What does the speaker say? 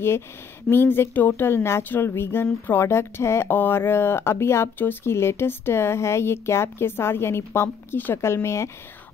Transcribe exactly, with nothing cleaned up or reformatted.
ये मींस एक total natural vegan product है। और अभी आप जो इसकी लेटेस्ट है ये कैप के साथ यानी पंप की शक्ल में है।